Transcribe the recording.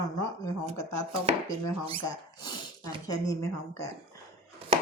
องเนาะแม่หอมก็ตัดต่อบ่เป็นแม่หอมก็ แค่นี้แม่หอมก็